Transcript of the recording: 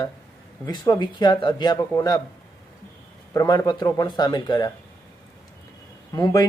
વિશ્વવિખ્યાત અધ્યાપકોના પ્રમાણપત્રો પણ સામેલ કર્યા. મુંબઈ.